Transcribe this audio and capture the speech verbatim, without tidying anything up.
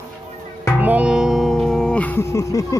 มง